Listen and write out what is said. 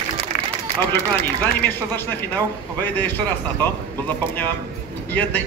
Dobrze, kochani, zanim jeszcze zacznę finał, wejdę jeszcze raz na to, bo zapomniałem jednej.